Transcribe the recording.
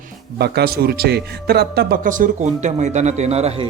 बकासूरचे. तर आत्ता बकासूर कोणत्या मैदानात येणार आहे?